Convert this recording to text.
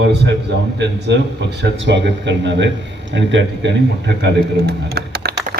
पवार साहेब जाऊन त्यांचं पक्षात स्वागत करणार आहेत आणि त्या ठिकाणी मोठा कार्यक्रम होणार आहे.